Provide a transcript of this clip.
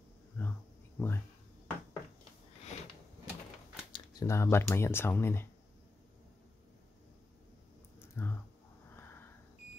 Đó, X10. Chúng ta bật máy hiện sóng lên này. Đó.